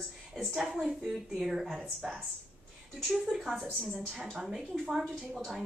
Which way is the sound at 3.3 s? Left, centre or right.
Centre.